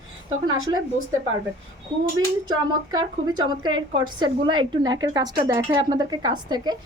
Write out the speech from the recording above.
তখন আসলে বুঝতে পারবেন। খুবই চমৎকার, খুবই চমৎকার এই কটসেটগুলো। একটু নেকের কাজটা দেখায় আপনাদেরকে কাছ থেকে।